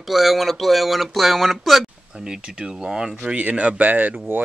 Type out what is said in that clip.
Play, I wanna play, I wanna play, I wanna play. I need to do laundry in a bad way.